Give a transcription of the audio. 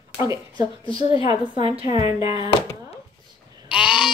Okay, so this is how the slime turned out.